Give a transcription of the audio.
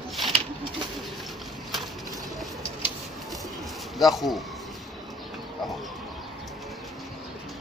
ده اخوه اهو.